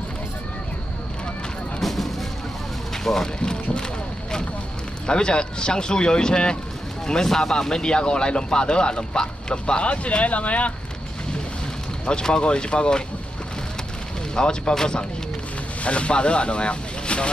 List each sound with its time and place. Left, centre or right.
1.8 s a sound: centre
3.0 s speech: centre
5.0 s speech: left
12.1 s speech: centre
14.3 s speech: left
15.8 s speech: left